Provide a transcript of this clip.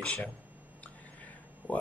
Asia.